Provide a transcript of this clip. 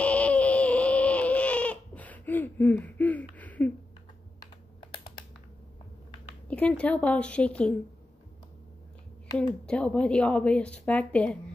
You can tell by shaking. You can tell by the obvious fact that.